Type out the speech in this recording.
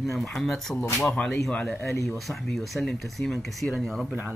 محمد صلى الله عليه وعلى آله وصحبه وسلم تسليما كثيرا يا رب العالمين.